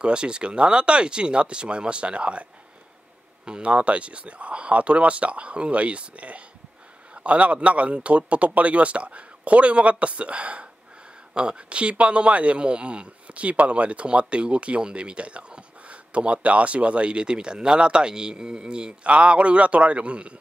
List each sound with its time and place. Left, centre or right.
0.0 s speech: right
3.4 s speech: right